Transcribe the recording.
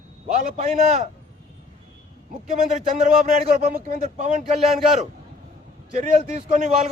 వాళ్ళపైన ముఖ్యమంత్రి చంద్రబాబు నాయుడు గారు, ఉప ముఖ్యమంత్రి పవన్ కళ్యాణ్ గారు చర్యలు తీసుకొని వాళ్ళ.